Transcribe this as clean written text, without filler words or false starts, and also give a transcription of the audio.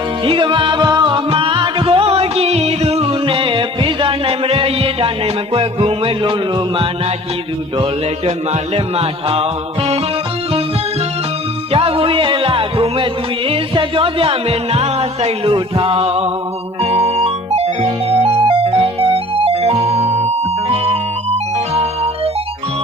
ဒီကမ္ဘာပေါ်မှာတကိုးကြီးသူနဲ့ပေးစားနိုင်မရဲရေးထားနိုင်မကွက်ကုန်မဲ့လွန်လို့မာနာကြီးသူတော်လက်ကျွတ်မှလက်မထောင်ကြားဘူးရဲ့လားကိုမဲ့သူရေဆက်ပြောပြမယ်နာဆိုင်လို့ထောင်။